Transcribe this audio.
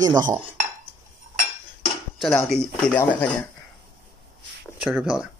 印的好，这俩给200块钱，确实漂亮。